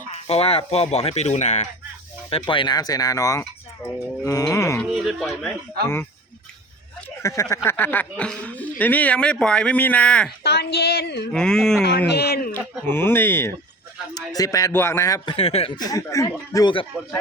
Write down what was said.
เพราะว่าพ่อบอกให้ไปดูนา ไปปล่อยน้ำใส่นาน้อง โอ้ อืม ที่นี่ได้ปล่อยไหม อืม ที่นี่ยังไม่ปล่อยไม่มีนา ตอนเย็น อืม ตอนเย็น อืมนี่18บวกนะครับ อยู่กับ